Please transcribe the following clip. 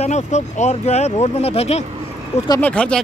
ना उसको और जो है रोड में ना फेंकें, उसको अपने घर जाके।